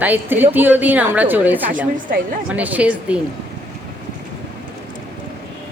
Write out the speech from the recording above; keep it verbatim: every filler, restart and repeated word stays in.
তাই তৃতীয় দিন আমরা চড়েছিলাম, মানে শেষ দিন।